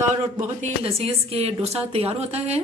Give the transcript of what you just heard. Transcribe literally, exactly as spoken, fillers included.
और बहुत ही लजीज ये डोसा तैयार होता है।